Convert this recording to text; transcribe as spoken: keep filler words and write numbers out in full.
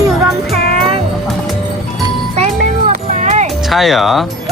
อยู่กำแพง เต็มไปหมดเลย ใช่เหรอ?